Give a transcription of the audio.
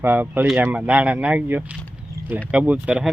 ફળિયામાં દાણા નાખજો એટલે કબૂતર હે.